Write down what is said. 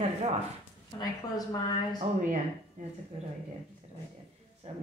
Cut it off. Can I close my eyes? Oh, yeah, that's a good idea, good idea. So.